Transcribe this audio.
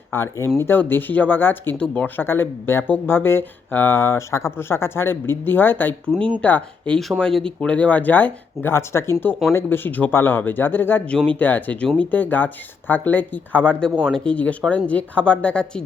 আর এমনিতেও দেশি জবা গাছ কিন্তু বর্ষাকালে ব্যাপকভাবে শাখা প্রশাখা ছাড়ে, বৃদ্ধি হয়, তাই প্রুনিংটা এই সময় যদি করে দেওয়া যায় গাছটা কিন্তু অনেক বেশি ঝোপালো হবে। যাদের গাছ জমিতে আছে, জমিতে গাছ থাকলে কি খাবার দেবো অনেকেই জিজ্ঞেস করেন। যে খাবার দেখাচ্ছি।